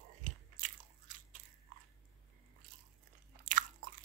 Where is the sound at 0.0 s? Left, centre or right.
Right.